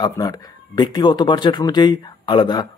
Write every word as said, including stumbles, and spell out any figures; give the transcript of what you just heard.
আপনার ব্যক্তিগত birth chart অনুযায়ী আলাদা।